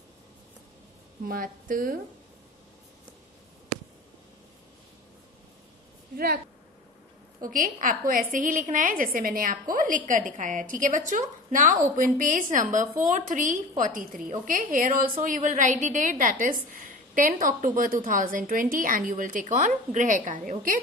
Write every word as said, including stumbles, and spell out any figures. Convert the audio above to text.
मत रख। ओके, आपको ऐसे ही लिखना है जैसे मैंने आपको लिख कर दिखाया है। ठीक है बच्चों, now open page number four three forty three. Okay, here also you will write the date, that is tenth October two thousand twenty, and you will take on गृह कार्य। ओके।